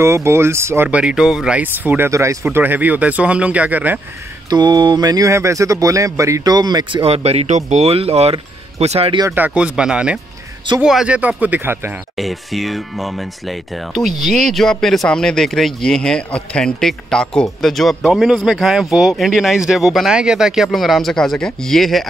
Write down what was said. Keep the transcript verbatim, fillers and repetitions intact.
तो बोल्स और burrito rice food है, तो राइस फूड थोड़ा हैवी होता है। सो हम लोग क्या कर रहे हैं, तो मेन्यू है वैसे तो बोले बरीटो मैक्स और बरीटो बोल और कुसाडी और टाकोस बनाने। सो वो आ जाए तो आपको दिखाते हैं। A few moments later. तो ये जो आप मेरे सामने देख रहे हैं ये है ऑथेंटिक टाको। तो जो आप डोमिनोज में खाएं वो इंडियनाइज्ड है, वो बनाया गया था कि आप लोग आराम से खा सकें। ये है।